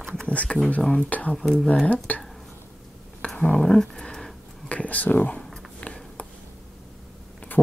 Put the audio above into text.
This goes on top of that collar. Okay, so.